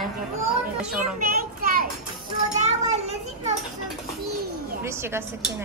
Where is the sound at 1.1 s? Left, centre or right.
Right.